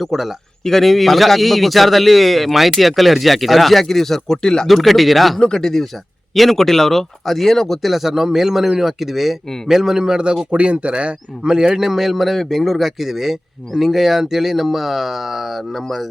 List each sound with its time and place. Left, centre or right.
0.0 s speech: centre
0.6 s a man's voice: centre
4.7 s a man's voice: centre
5.4 s a man's voice: centre; by 10.3 s right
10.5 s speech: right
11.4 s a man's voice: centre